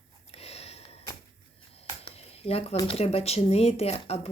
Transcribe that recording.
Як вам треба чинити, або